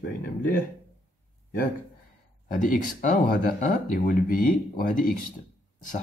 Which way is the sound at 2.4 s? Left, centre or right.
Left.